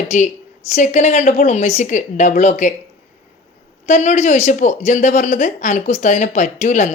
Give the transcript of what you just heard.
പറ്റി? ചെക്കനെ കണ്ടപ്പോൾ ഉമ്മച്ചിക്ക് ഡബിളൊക്കെ. തന്നോട് ചോദിച്ചപ്പോൾ ജന്താ പറഞ്ഞത്? അനക്ക് ഉസ്താദിനെ പറ്റൂലെന്ന്.